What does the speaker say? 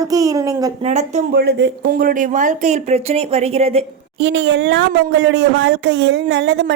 வாழ்க்கையில் நீங்கள் நடத்தும் பொழுது உங்களுடைய வாழ்க்கையில் பிரச்சனை வருகிறது. இனி எல்லாம் உங்களுடைய வாழ்க்கையில் நல்லது.